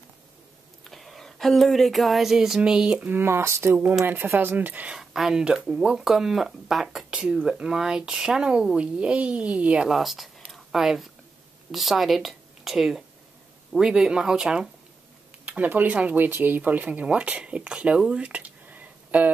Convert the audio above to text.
Hello there guys, it is me, Master Woolman 5000, and welcome back to my channel. Yay, at last. I've decided to reboot my whole channel, and that probably sounds weird to you. You're probably thinking, what? It closed?